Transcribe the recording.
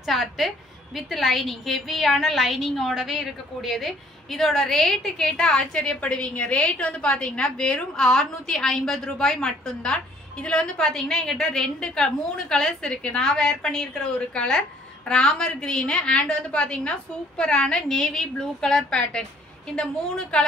Chart with lining, ஹெவியான லைனிங்கோடவே இருக்கக்கூடியது. இதோட ரேட்டு கேட்டால் ஆச்சரியப்படுவீங்க. ரேட் வந்து பார்த்தீங்கன்னா வெறும் 650 ரூபாய் மட்டும்தான். இதில் வந்து பார்த்தீங்கன்னா எங்கிட்ட 3 கலர்ஸ் இருக்குது. நான் வேர் பண்ணியிருக்கிற ஒரு colour Ramar green and வந்து பார்த்தீங்கன்னா சூப்பரான navy blue colour pattern. இந்த மூணு கலர்.